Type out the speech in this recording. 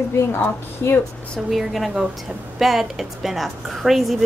Being all cute, so we are gonna go to bed. It's been a crazy